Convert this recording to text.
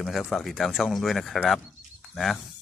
นะครับ ฝากติดตามช่องลุงด้วยนะครับ นะ